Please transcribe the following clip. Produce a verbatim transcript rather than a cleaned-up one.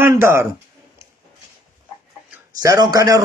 Andar. Seron.